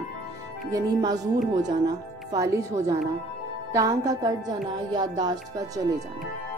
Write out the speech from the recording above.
यानी माजूर हो जाना, फालिज हो जाना, टांग का कट जाना, याददाश्त का चले जाना।